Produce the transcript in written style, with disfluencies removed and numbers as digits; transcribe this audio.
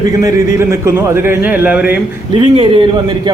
രീതിയിൽ നിൽക്കുന്നു. അത് കഴിഞ്ഞ് എല്ലാവരെയും ലിവിങ് ഏരിയയിൽ വന്നിരിക്കാൻ.